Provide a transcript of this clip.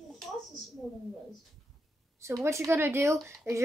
So what you're gonna do is